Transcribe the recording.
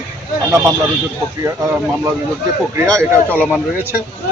আমরা মামলা রুজুর যে প্রক্রিয়া এটা চলমান রয়েছে।